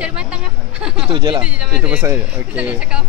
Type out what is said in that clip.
Cara matang lah. Itu je lah. Itu pesan je. Okey. Tak boleh cakap.